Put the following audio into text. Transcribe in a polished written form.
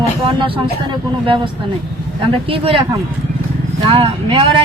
অন্য সংস্থানের কোনো ব্যবস্থা নেই, আমরা কি করে খাবো? তা মেয়র।